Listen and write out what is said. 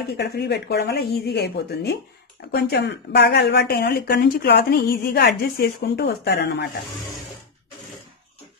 ఇక్కడ ఫ్రీ పెట్టుకోవడం వల్ల ఈజీగా అయిపోతుంది. కొంచెం బాగా అలవాటు అయిన వాళ్ళు ఇక్కడ నుంచి క్లాత్ ని ఈజీగా అడ్జస్ట్ చేసుకుంటూ వస్తారనమాట.